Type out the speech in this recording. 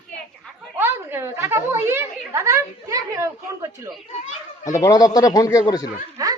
ও কাকাবু, দাদা কে ফোন করছিল? আচ্ছা, বন দপ্তরে ফোন কে করেছিল? হ্যাঁ।